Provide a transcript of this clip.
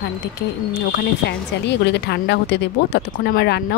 ওখানে ফ্যান চালিয়ে এগুলোকে ঠান্ডা হতে দেবো। ততক্ষণ আমার রান্না।